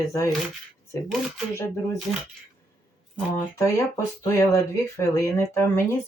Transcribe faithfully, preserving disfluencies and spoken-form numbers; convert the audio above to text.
Нарізаю цибульку вже, друзі. О, то я постояла дві хвилини, там мені.